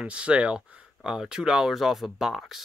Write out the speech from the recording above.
Sale, $2 off a box.